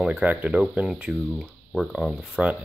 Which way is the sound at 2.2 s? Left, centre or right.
Centre.